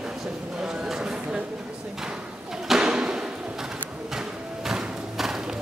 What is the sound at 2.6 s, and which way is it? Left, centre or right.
Thump, centre.